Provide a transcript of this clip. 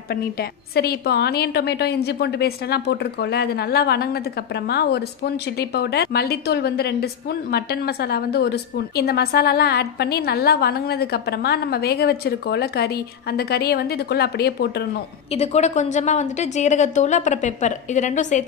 பண்ணிட்டேன். சரி, இப்போ ஆனியன், டொமேட்டோ, இஞ்சி பூண்டு பேஸ்டெல்லாம் போட்டிருக்கோம்ல, அது நல்லா வணங்கினதுக்கு அப்புறமா ஒரு spoon chilli powder, மல்லித்தூள் வந்து 2 ஸ்பூன், மட்டன் மசாலா வந்து 1 ஸ்பூன். இந்த மசாலாலாம் ஆட் பண்ணி நல்லா வணங்கினதுக்கு அப்புறமா நம்ம வேக வச்சிருக்கோம்ல கறி, அந்த கறியை வந்து இதுக்குள்ளே அப்படியே போட்டுடணும். இது கூட கொஞ்சமாக வந்துட்டு ஜீரகத்தூள், அப்புறம் பெப்பர், இது ரெண்டும் சேர்த்து